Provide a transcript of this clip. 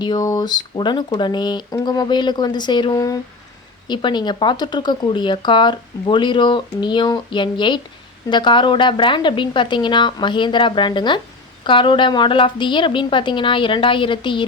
Videos உடனுக்குடனே உங்கள் மொபைலுக்கு வந்து சேரும். இப்போ நீங்கள் பார்த்துட்ருக்கக்கூடிய car Bolero neo N8. இந்த காரோட பிராண்ட் அப்படின்னு பார்த்தீங்கன்னா மகேந்திரா பிராண்டுங்க. காரோட model of the year அப்படின்னு பார்த்தீங்கன்னா 2000.